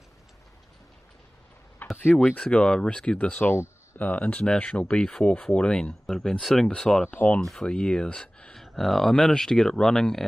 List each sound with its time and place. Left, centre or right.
1.8 s a sound: left
2.4 s speech: centre
3.5 s a sound: left
4.0 s speech: centre
7.1 s speech: left
7.3 s speech: centre